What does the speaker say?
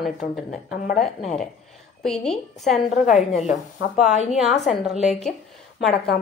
ഇട്ടുകൊണ്ടിരുന്നത് നമ്മുടെ നേരെ. അപ്പോൾ ഇനി സെൻറ്റർ കഴിഞ്ഞല്ലോ, അപ്പോൾ ഇനി ആ സെൻറ്ററിലേക്ക് മടക്കാൻ.